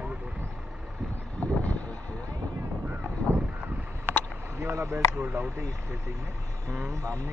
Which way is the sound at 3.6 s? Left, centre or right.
Right.